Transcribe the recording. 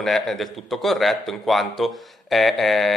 È del tutto corretto, in quanto è